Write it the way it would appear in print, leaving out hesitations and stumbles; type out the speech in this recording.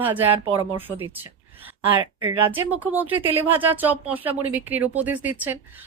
ভাজার পরামর্শ দিচ্ছেন, আর রাজ্যের মুখ্যমন্ত্রী তেলে ভাজা চপ মশলা মুড়ি বিক্রির উপদেশ দিচ্ছেন।